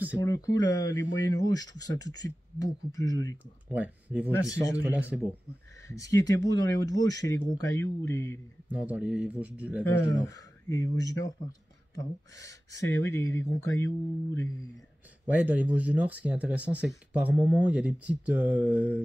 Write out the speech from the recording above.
Pour le coup, là, les moyennes Vosges, je trouve ça tout de suite beaucoup plus joli, quoi. Ouais, les Vosges du Là, c'est joli, là. centre, là, c'est beau. Ouais. Ce qui était beau dans les Hautes-Vosges, c'est les gros cailloux, les... Non, dans les Vosges du, la Vosges du Nord. Les Vosges du Nord, pardon. Pardon. C'est, oui, les gros cailloux, les... Ouais, dans les Vosges du Nord, ce qui est intéressant, c'est que par moment, il y a des petites